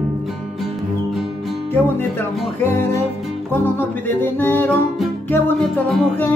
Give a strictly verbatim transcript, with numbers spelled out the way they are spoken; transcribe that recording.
Qué bonitas las mujeres cuando no piden dinero, qué bonitas las mujeres.